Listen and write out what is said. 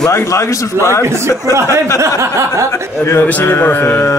Like en subscribe. Like en subscribe. En we zien jullie morgen.